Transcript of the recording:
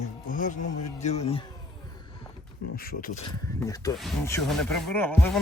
В багажному відділенні. Ну що тут, ніхто нічого не прибирав, але воно.